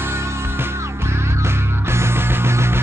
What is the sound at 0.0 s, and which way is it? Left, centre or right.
Music, right.